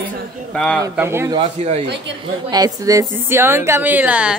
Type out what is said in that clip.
Está un poquito ácida ahí. Es su decisión, Camila.